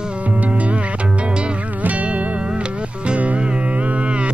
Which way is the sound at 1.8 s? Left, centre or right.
Right.